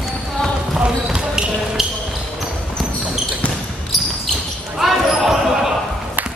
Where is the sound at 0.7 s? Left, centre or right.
Centre.